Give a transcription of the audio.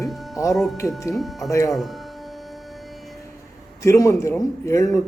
ஆரோக்கியத்தின் அடையாளம். திருமந்திரம் 700.